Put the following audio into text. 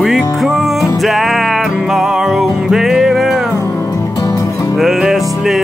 We could die tomorrow, baby. Let's live.